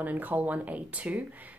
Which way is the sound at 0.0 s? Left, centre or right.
Right.